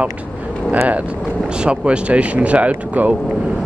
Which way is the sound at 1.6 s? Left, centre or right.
Right.